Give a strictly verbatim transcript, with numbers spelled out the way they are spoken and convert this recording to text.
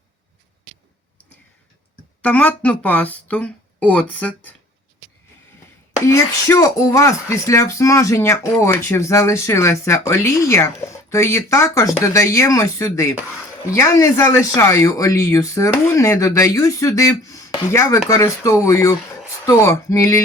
Томатну пасту, оцет. І якщо у вас після обсмаження овочів залишилася олія, то її також додаємо сюди. Я не залишаю олію сиру, не додаю сюди. Я використовую сто мілілітрів.